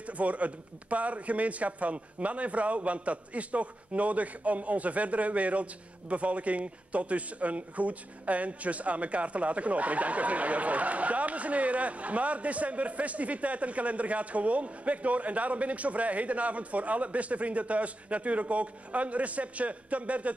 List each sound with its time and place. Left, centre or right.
0.0 s a man's voice: right